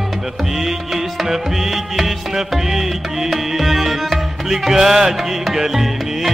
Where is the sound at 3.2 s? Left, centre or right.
Centre.